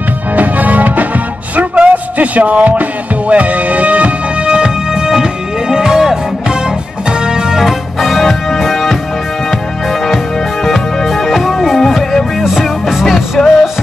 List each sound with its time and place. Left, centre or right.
0.4 s music: right
4.5 s music: right
7.6 s music: centre
10.0 s music: centre
12.4 s music: centre
13.0 s music: centre